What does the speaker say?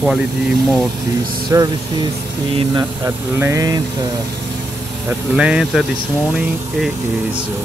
Quality Multi Services in Atlanta. Atlanta this morning, it is.